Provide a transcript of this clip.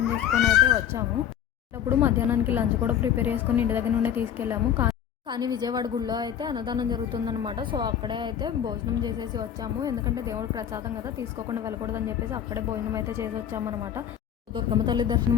చేసుకొని అయితే వచ్చాము. అప్పుడు మధ్యాహ్నానికి లంచ్ కూడా ప్రిపేర్ చేసుకొని ఇంటి దగ్గర నుండే తీసుకెళ్ళాము. కానీ విజయవాడ గుళ్ళో అయితే అన్నదానం జరుగుతుందన్నమాట. సో అక్కడే అయితే భోజనం చేసేసి వచ్చాము. ఎందుకంటే దేవుడి ప్రసాదం కదా, తీసుకోకుండా వెళ్ళకూడదని చెప్పేసి అక్కడే భోజనం అయితే చేసి వచ్చామన్నమాట. దుర్గమ్మ తల్లి దర్శనం.